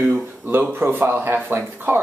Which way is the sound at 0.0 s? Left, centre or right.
Right.